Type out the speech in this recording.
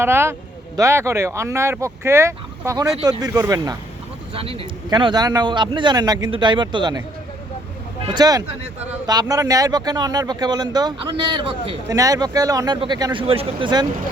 আপনারা দয়া করে অন্যায়ের পক্ষে কখনোই তদবির করবেন না। কেন জানেন না? আপনি জানেন না, কিন্তু ড্রাইভার তো জানে, বুঝছেন তো? আপনারা ন্যায়ের পক্ষে না অন্যায়ের পক্ষে বলেন তো? আমরা ন্যায়ের পক্ষে। তো ন্যায়ের পক্ষে হলে অন্যায়ের পক্ষে কেন সুপারিশ করতেছেন?